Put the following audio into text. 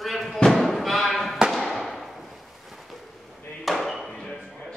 3 and 4, 5, 8, 8.